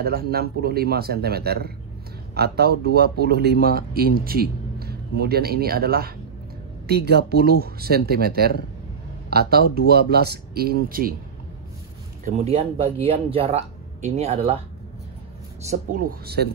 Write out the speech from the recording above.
Adalah 65 cm atau 25 inci. Kemudian ini adalah 30 cm atau 12 inci. Kemudian bagian jarak ini adalah 10 cm.